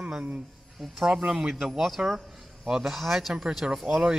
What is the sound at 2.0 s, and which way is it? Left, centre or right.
Speech, right.